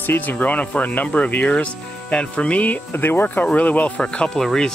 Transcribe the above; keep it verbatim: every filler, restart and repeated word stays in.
Seeds and growing them for a number of years, and for me, they work out really well for a couple of reasons.